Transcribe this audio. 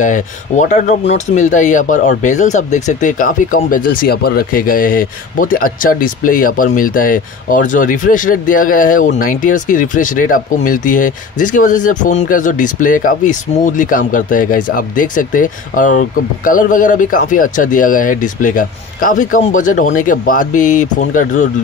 है। Water drop notes मिलता है यहाँ पर और बेजल्स आप देख सकते हैं काफ़ी कम बेजल्स यहाँ पर रखे गए हैं। बहुत ही अच्छा डिस्प्ले यहाँ पर मिलता है और जो रिफ्रेश रेट दिया गया है वो 90 हर्ट्ज़ की रिफ्रेश रेट आपको मिलती है, जिसकी वजह से फ़ोन का जो डिस्प्ले है काफ़ी स्मूथली काम करता है गाइस, आप देख सकते हैं। और कलर वगैरह भी काफ़ी अच्छा दिया गया है डिस्प्ले का। काफ़ी कम बजट होने के बाद भी फ़ोन का जो